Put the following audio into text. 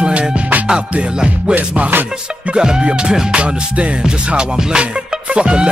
Plan. I'm out there like, where's my honeys? You gotta be a pimp to understand just how I'm laying. Fuck a.